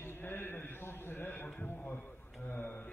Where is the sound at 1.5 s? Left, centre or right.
Left.